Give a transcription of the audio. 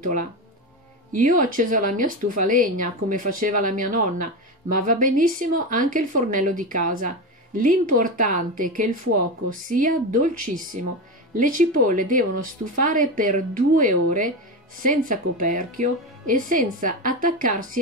Io ho acceso la mia stufa a legna, come faceva la mia nonna, ma va benissimo anche il fornello di casa. L'importante è che il fuoco sia dolcissimo. Le cipolle devono stufare per 2 ore senza coperchio e senza attaccarsi.